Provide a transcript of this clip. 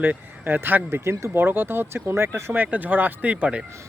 থাকবে। কিন্তু বড় কথা হচ্ছে কোনো একটা সময় একটা ঝড় আসতেই পারে।